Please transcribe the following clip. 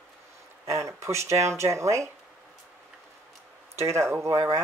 And push down gently. Do that all the way around.